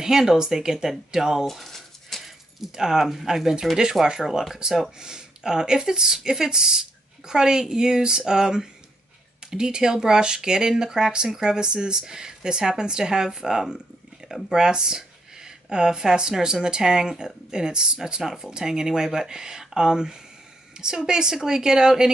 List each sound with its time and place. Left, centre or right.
0.0 s speech: centre
1.5 s a sound: centre
2.2 s speech: centre